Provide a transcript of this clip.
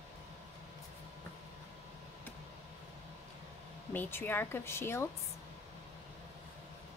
Matriarch of Shields.